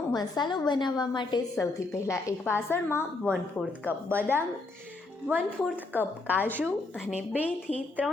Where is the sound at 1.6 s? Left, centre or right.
Left.